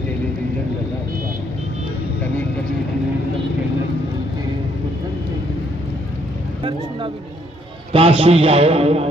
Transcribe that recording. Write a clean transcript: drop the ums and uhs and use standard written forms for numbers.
Television लगा हुआ है। कभी कभी हम ये सब चैनल खोलते हैं, उसको सुनते हैं। काशी जाओ।